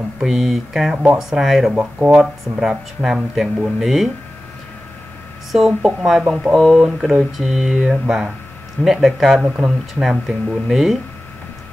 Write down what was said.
ពីការបកស្រាយរបស់គាត់សម្រាប់ឆ្នាំទាំង4នេះ។ សូមពុកម៉ែបងប្អូនក៏ដូចជាបាទអ្នកដែលកើតនៅក្នុងឆ្នាំទាំង4នេះ។